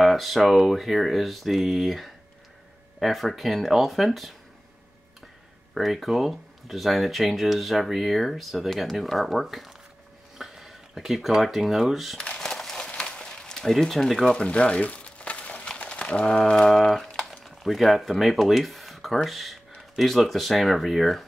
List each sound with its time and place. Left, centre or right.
0.0 s speech: centre
5.8 s speech: centre
12.4 s a sound: centre
13.7 s speech: centre
14.2 s crumpling: centre
16.7 s a sound: centre
17.4 s speech: centre